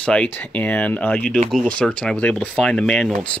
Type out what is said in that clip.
Site, and you do a Google search, and I was able to find the manual. It's